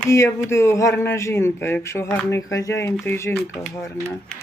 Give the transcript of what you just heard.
Я буду гарна жінка. Якщо гарний хазяїн, то й жінка гарна.